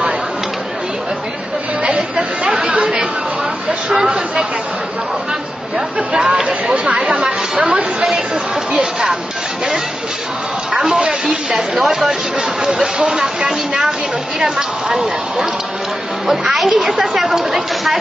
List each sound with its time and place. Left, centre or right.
1.8 s a sound: right
2.4 s chatter: right
6.4 s chatter: right
10.7 s a sound: right
11.2 s speech: centre
16.3 s speech: centre